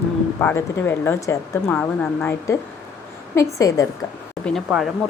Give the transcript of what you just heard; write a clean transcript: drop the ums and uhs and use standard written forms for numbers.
പാകത്തിന് വെള്ളവും ചേർത്ത് മാവ് നന്നായിട്ട് മിക്സ് ചെയ്തെടുക്കുക. പിന്നെ പഴം.